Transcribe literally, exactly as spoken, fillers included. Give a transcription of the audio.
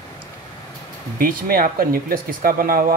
बीच में आपका न्यूक्लियस किसका बना हुआ?